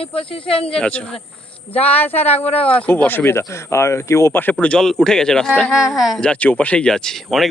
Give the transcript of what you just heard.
Position যে আচ্ছা। যা আসার একবারে খুব অসুবিধা। আর কি ওপাশে পুরো জল উঠে গেছে রাস্তায়? হ্যাঁ। যাচ্ছি, ওপাশেই যাচ্ছি অনেক।